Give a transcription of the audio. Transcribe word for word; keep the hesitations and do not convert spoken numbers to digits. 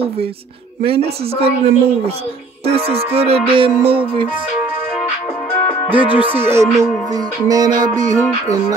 Movies. Man, this is gooder than movies. This is gooder than movies. Did you see a movie? Man, I be hooping.